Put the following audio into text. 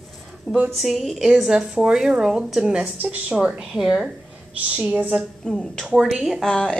Bootsy is a 4-year-old domestic short hair. She is a tortie.